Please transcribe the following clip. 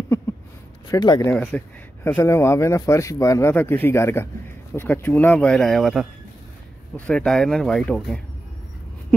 Fit लग रहे हैं वैसे। असल में वहाँ पे ना फर्श बन रहा था किसी घर का, उसका चूना बाहर आया हुआ था, उससे टायर ना वाइट हो गए।